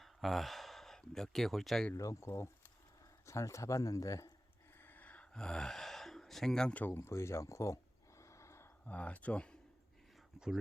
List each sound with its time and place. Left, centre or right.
0.0 s speech: centre
2.0 s speech: left
4.8 s gasp: left
6.8 s speech: left
8.2 s gasp: left
8.9 s speech: centre
10.4 s speech: centre